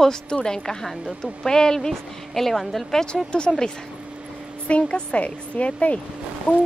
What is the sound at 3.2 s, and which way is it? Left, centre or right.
Speech, left.